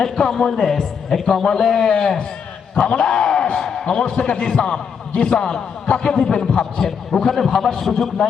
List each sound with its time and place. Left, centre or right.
0.0 s a man's voice: centre
2.7 s a man's voice: left
4.5 s a man's voice: left
6.7 s a man's voice: centre